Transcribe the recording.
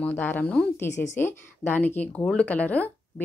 దారంను తీసేసి దానికి gold colour.